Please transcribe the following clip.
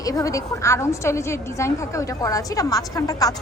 এভাবে দেখুন আড়ং স্টাইলে যে ডিজাইন থাকে ওইটা করা আছে। এটা মাঝখানটা কাজ।